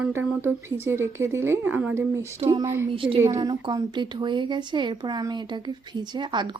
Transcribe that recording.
ঘন্টার মতো ফ্রিজে রেখে দিলেই আমাদের মিষ্টি। তো আমার মিষ্টি বানানো কমপ্লিট হয়ে গেছে। এরপর আমি এটাকে ফ্রিজে আধ